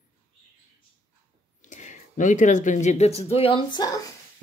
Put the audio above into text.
No i teraz będzie decydująca.